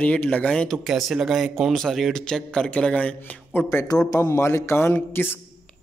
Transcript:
Rate लगाएं तो कैसे लगाएं, कौन सा रेट चेक करके लगाएं और पेट्रोल पंप मालिकान किस।